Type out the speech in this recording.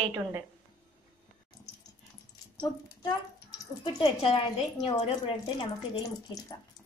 ആയിട്ടുണ്ട്. മൊത്തം ഉപ്പിട്ട് വെച്ചതാണിത്. ഇനി ഓരോ ബ്രെഡ് നമുക്ക് ഇതിൽ മുക്കിയെടുക്കാം.